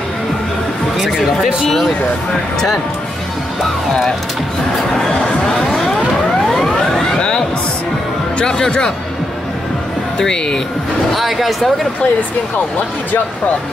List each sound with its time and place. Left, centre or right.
0.9 s a sound: centre
5.5 s a sound: centre
6.5 s vehicle: centre
7.2 s music: centre
8.5 s speech: centre
10.1 s speech: centre
11.1 s speech: centre